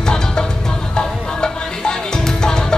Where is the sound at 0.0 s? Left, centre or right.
Centre.